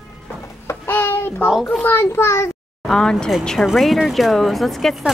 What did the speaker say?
Hey, Pokemon puzzle. On to Trader Joe's. Let's get some.